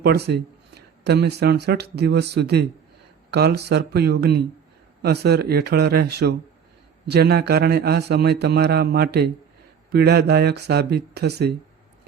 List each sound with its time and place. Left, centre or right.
0.0 s a man's voice: right